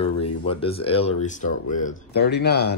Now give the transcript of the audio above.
What does Ellery start with? 39.